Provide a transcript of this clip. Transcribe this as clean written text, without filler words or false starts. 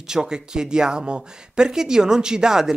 ciò che chiediamo, perché Dio non ci dà delle